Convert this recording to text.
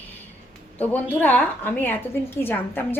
তো বন্ধুরা, আমি এতদিন কি জানতাম?